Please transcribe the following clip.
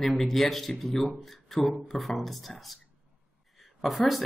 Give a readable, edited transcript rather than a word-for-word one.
namely the EdgeTPU, to perform this task. Our first